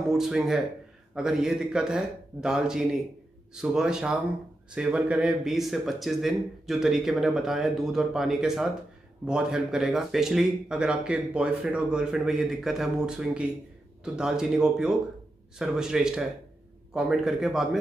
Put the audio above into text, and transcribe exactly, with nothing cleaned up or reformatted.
Mood swing है, अगर ये दिक्कत है, दालचीनी सुबह शाम सेवन करें बीस से पच्चीस दिन, जो तरीके मैंने बताए हैं दूध और पानी के साथ, बहुत हेल्प करेगा। स्पेशली अगर आपके बॉयफ्रेंड और गर्लफ्रेंड में ये दिक्कत है मूड स्विंग की, तो दालचीनी का उपयोग सर्वश्रेष्ठ है। कमेंट करके बाद में।